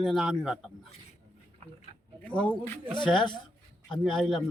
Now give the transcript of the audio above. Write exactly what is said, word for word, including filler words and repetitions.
না, আমি পারতাম না। ও শেষ, আমি আইলাম।